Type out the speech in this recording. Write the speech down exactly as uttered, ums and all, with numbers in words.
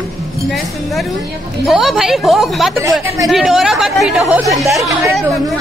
मैं सुंदर हूँ। हो भाई हो, मत ढिढोरा मत पीटो, हो सुंदर।